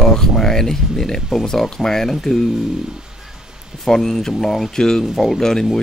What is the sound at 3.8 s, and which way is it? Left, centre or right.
Speech, centre.